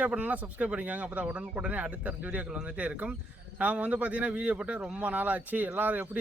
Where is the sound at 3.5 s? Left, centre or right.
Right.